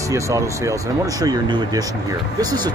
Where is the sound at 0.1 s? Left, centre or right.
Centre.